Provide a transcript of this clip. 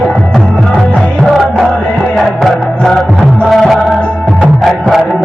মুরলি অধরে একবার নাচ মা, একবার।